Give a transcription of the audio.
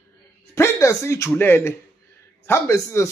Siphinde siyijulele, sihambe size.